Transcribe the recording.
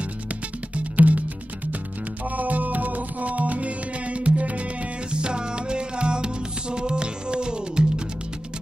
Ojo, miren que sabe el abuso.